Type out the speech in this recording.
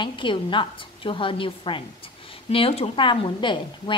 Thank you note to her new friend. Nếu chúng ta muốn để.